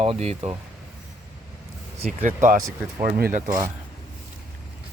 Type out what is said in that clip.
Ako dito. Secret to ah, secret formula to ah.